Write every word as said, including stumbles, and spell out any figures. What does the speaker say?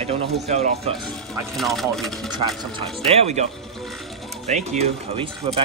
I don't know who fell off first. I cannot hardly keep track sometimes. There we go. Thank you. At least we're back.